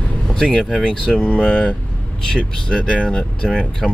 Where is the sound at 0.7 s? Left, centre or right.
Centre.